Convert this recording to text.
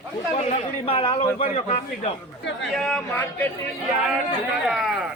ઉપર લગડી માલ હાલો ઉભા રહ્યો, કાપી દઉં. Marketing yard Junagadh.